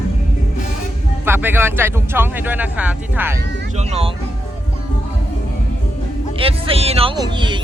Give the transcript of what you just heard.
ฝากเป็นกำลังใจทุกช่องให้ด้วยนะคะ ที่ถ่ายช่วงน้อง FC น้องอุ๋งอิง